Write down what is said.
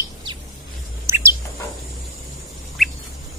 (no speech)